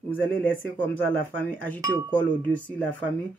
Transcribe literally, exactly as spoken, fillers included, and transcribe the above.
Vous allez laisser comme ça, la famille, ajouter au col au-dessus, la famille.